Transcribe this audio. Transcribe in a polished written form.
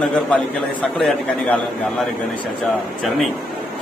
नगरपालिकेला हे सगळं या ठिकाणी घालणारे गणेशाच्या चरणी.